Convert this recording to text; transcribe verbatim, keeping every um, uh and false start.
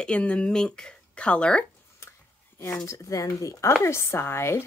in the mink color. And then the other side.